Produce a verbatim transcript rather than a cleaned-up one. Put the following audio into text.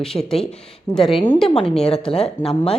விஷயத்தை இந்த ரெண்டு மணி நேரத்தில் நம்ம.